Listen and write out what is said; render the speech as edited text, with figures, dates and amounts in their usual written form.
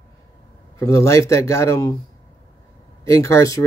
From the life that got him incarcerated.